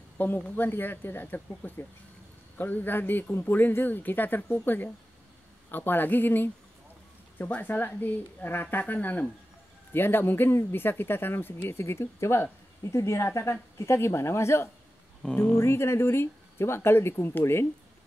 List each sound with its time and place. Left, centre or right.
0.2 s speech: left
2.5 s speech: left